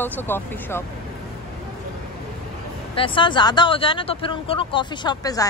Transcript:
Also coffee shop. पैसा ज़्यादा हो जाए ना तो फिर उनको ना कॉफ़ी शॉप पे ज़ाया।